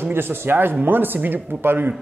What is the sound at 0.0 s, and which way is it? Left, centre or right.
A man's voice, right.